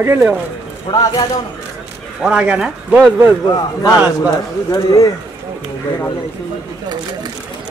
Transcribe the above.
आगे ले आओ। थोड़ा आगे आ जाओ ना। और आ गया ना? बस बस बस बस बस।